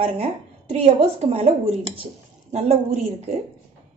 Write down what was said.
பாருங்கள், 3 ஹவர்ஸ்க்கு மேலே ஊறிடுச்சு, நல்லா ஊறி இருக்குது.